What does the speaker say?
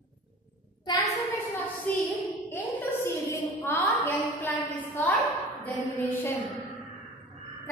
Transformation of seed into seedling or young plant is called germination.